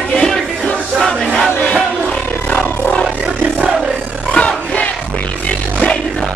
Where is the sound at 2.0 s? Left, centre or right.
Left.